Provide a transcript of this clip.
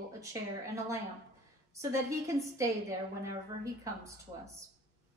A chair, and a lamp, so that he can stay there whenever he comes to us.